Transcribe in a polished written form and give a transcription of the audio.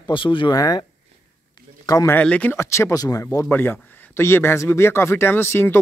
पशु जो हैं कम है लेकिन अच्छे पशु हैं, बहुत बढ़िया। तो ये भैंस भी भैया काफ़ी टाइम से सींग तो।